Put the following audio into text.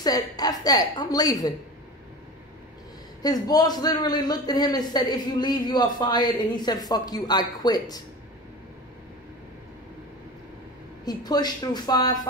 Said, F that, I'm leaving. His boss literally looked at him and said, if you leave, you are fired. And he said, fuck you, I quit. He pushed through 5